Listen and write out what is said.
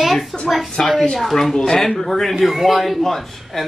This with Takis crumbles. And we're going to do Hawaiian Punch. And